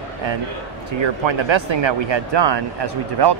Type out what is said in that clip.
And to your point, the best thing that we had done as we developed